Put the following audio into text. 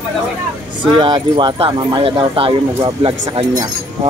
Si Diwata, mamaya daw tayo mag-vlog sa kanya.